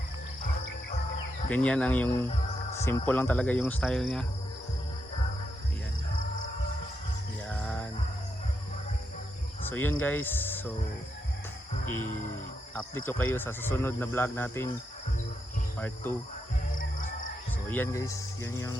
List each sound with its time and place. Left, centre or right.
1.5 s speech: centre
7.5 s music: centre
9.6 s speech: centre
12.7 s speech: centre
16.7 s music: left
17.7 s speech: centre